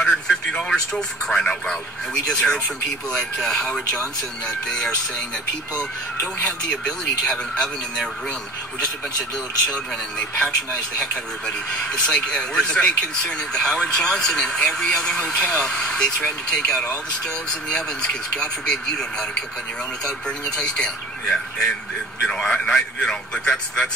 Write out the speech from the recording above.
$150 stove, for crying out loud. And we just heard from people at Howard Johnson that they are saying that people don't have the ability to have an oven in their room. We're just a bunch of little children, and they patronize the heck out of everybody. It's like there's a big concern at the Howard Johnson and every other hotel. They threaten to take out all the stoves and the ovens because, God forbid, you don't know how to cook on your own without burning the place down. Yeah, and you know, like that's.